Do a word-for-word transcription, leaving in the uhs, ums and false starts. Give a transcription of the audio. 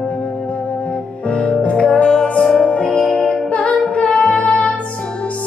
With girls who weep and girls who